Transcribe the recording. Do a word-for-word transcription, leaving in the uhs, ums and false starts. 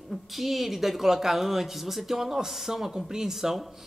O que ele deve colocar antes, você tem uma noção, uma compreensão.